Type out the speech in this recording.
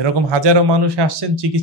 এরকম হাজারো মানুষ আসছেন চিকিৎসা।